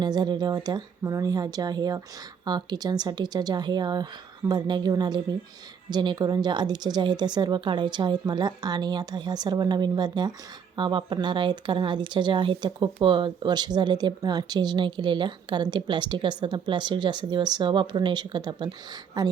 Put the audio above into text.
झालेल्या होत्या, म्हणून ह्या ज्या आहे किचनसाठीच्या ज्या आहे बरण्या घेऊन आले मी, जेणेकरून ज्या आधीच्या ज्या आहेत त्या सर्व काढायच्या आहेत मला. आणि आता ह्या सर्व नवीन बरण्या वापरणार आहेत, कारण आधीच्या ज्या आहेत त्या खूप वर्ष झाले ते चेंज नाही केलेल्या, कारण ते प्लॅस्टिक असतात, प्लॅस्टिक जास्त दिवस वापरू नाही शकत आपण. आणि.